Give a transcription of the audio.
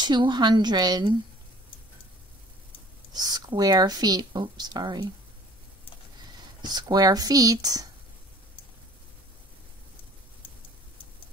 200 square feet, oops, sorry, square feet.